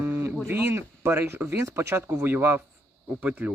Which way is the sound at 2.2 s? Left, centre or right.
Right.